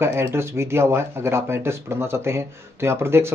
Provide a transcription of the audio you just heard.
का एड्रेस भी दिया हुआ है, अगर आप एड्रेस पढ़ना चाहते हैं तो यहाँ पर देख सकते।